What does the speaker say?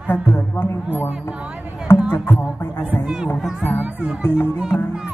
ถ้าเกิดว่าไม่ห่วง จะขอไปอาศัยอยู่สัก3-4 ปีได้ไหม?